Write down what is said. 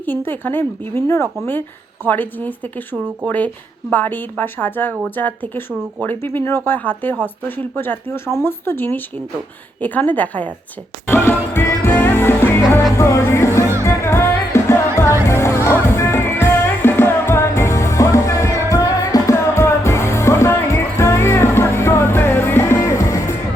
কিন্তু এখানে বিভিন্ন রকমের ঘরের জিনিস থেকে শুরু করে বাড়ির বা সাজা গোজার থেকে শুরু করে বিভিন্ন রকমের হাতের হস্তশিল্প জাতীয় সমস্ত জিনিস কিন্তু এখানে দেখা যাচ্ছে।